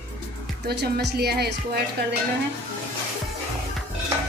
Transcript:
2 चम्मच लिया है, इसको ऐड कर देना है।